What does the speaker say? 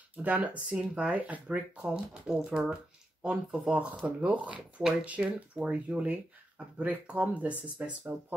Dan zien wij een bericht komt over onverwacht geluk, fortune voor jullie. Een bericht komt, this is best wel.